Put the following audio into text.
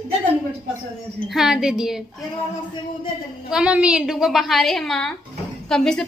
हाँ, दे दिए। वो मम्मी, डुगो बाहर है माँ, कभी से।